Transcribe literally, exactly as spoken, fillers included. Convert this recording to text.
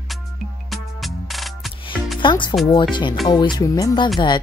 Thanks for watching. Always remember that.